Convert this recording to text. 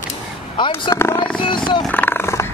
I'm surprised Yusuf.